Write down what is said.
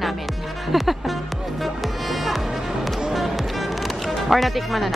Namin. Or natikman na.